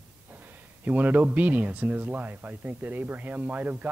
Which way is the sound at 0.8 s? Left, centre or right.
Right.